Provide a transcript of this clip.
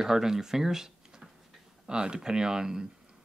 Hard on your fingers, depending on